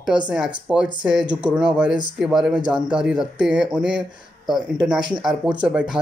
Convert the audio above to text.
Doctors हैं, experts हैं जो कोरोना वायरस के बारे में जानकारी रखते हैं, उन्हें इंटरनेशनल एयरपोर्ट से बैठा।